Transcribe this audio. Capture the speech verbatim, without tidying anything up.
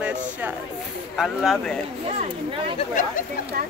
Delicious. I love it.